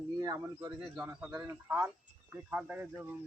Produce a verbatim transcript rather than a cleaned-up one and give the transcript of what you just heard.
নিয়ে এমন করেছে জনসাধারণের খাল, সেই খালটাকে।